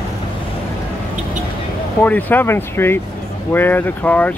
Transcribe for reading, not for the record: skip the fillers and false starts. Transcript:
47th Street, where the cars